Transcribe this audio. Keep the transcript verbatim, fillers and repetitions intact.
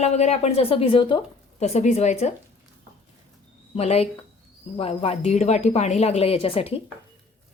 वगैरे आपण जसं भिजवतो तसं भिजवायचं. मला एक वा वा दीड वाटी पाणी लागलं याच्यासाठी.